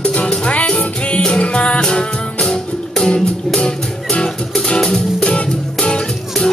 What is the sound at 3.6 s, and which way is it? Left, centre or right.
Music, left.